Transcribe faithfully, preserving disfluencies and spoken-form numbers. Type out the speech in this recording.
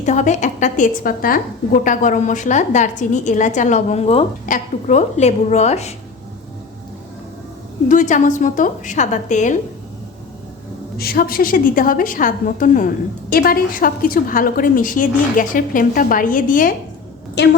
দিতে হবে একটা তেজপাতা, গোটা গরম মশলা, দারচিনি, এলাচ আর লবঙ্গ, এক টুকরো লেবুর রস, দুই চামচ মতো সাদা তেল। সবশেষে দিতে হবে স্বাদ মতো নুন। এবারে সব কিছু ভালো করে মিশিয়ে দিয়ে গ্যাসের ফ্লেমটা বাড়িয়ে দিয়ে এর।